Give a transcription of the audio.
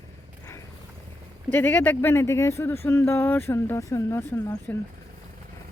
যেদিকে দেখবেন এদিকে শুধু সুন্দর সুন্দর সুন্দর সুন্দর সুন্দর।